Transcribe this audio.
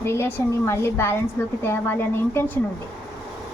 రిలేషన్ని మళ్ళీ బ్యాలెన్స్లోకి తేవాలి అనే ఇంటెన్షన్ ఉంది.